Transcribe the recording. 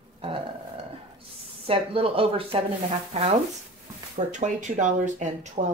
A little over 7.5 pounds for $22.12.